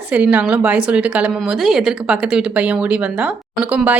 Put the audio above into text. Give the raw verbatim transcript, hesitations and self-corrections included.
சரி, நாங்களும் பாய் சொல்லிட்டு கிளம்பும் போது எதிர்க்கு பக்கத்து வீட்டு பையன் ஓடி வந்தான். உனக்கும் பாய்.